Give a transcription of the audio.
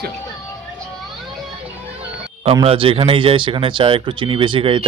আমরা যেখানেই যাই সেখানে চা একটু চিনি বেশি খাই।